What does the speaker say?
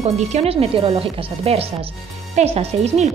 Condiciones meteorológicas adversas. Pesa 6.000.